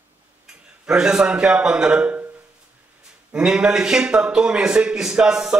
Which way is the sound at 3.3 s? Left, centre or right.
Centre.